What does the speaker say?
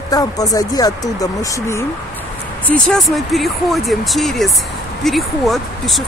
Там позади оттуда мы шли. Сейчас мы переходим через переход.